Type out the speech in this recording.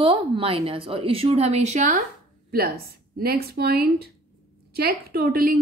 Minus और issued हमेशा plus. Next point, cheque totalling.